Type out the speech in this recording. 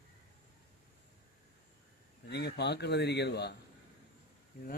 நீங்கள் பார்க்குறது இருக்கிறவா, இதுதான்.